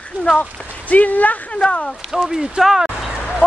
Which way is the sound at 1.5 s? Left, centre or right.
Left.